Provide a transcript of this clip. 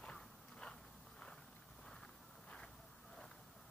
(no speech)